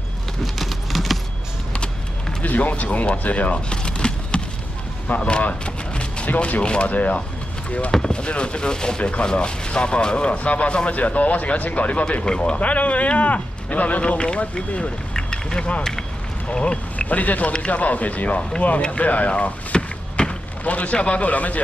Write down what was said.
你是讲一份偌济啊？啊，大，你讲一份偌济啊？对啊。啊，这个乌白卡啦，300好啊，300上面一个多，我先共你请教，你捌买过无啦？来两个啊！你捌买过？无，我只买过。你这看，哦。啊，你这土豆下巴有摕钱无？有啊。买来啊。土豆下巴阁有人欲食？